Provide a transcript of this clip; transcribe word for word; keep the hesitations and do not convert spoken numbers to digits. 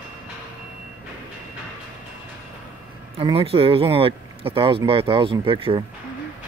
I mean, like I said, it was only like a thousand by a thousand picture. Mm-hmm.